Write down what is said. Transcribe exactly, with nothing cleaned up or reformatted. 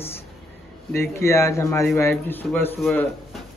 देखिए आज हमारी वाइफ जी सुबह सुबह।